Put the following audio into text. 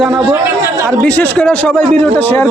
জানাবো। আর বিশেষ করে সবাই ভিডিওটা শেয়ার।